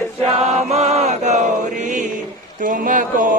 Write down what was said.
Shyama Gauri तुमको।